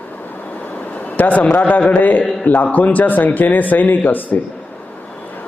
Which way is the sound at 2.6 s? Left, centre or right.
Left.